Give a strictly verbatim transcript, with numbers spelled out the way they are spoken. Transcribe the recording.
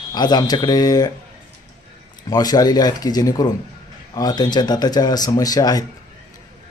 आज आमच्याकडे मावशी आलेले आहेत की जेणेकरून अ, त्यांच्या दाताच्या समस्या आहेत.